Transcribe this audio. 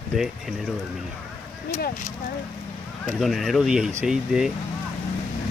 De enero 2000. Perdón, enero 16 de.